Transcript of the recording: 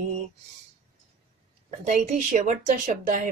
आता इथे शेवटचा शब्द आहे.